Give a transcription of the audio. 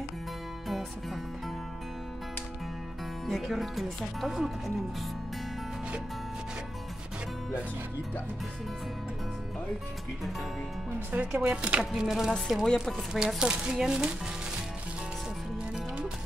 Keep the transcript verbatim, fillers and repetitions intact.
No hace falta. Y hay que reutilizar todo lo que tenemos. La chiquita. Ay, chiquita está bien. Bueno, ¿sabes qué? Voy a picar primero la cebolla para que se vaya sofriendo. Sofriendo.